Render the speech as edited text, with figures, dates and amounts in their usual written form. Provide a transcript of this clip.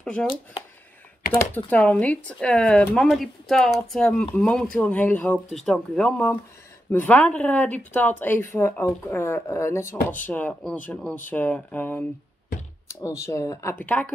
Zo. Dat totaal niet. Mama die betaalt momenteel een hele hoop. Dus dank u wel, mam. Mijn vader die betaalt even ook, net zoals ons en onze APK.